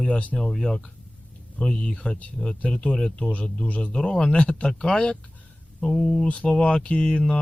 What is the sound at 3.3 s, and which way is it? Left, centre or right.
Speech, left.